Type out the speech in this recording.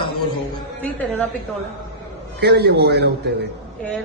El joven. Sí, tenía una pistola. ¿Qué le llevó él a ustedes? Él.